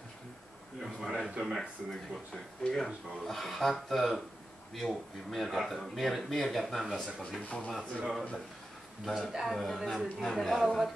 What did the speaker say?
Jó, már egytől megszedik, bocsánat. Igen? Hát jó, én mérget nem veszek az információkra, de nem lehet.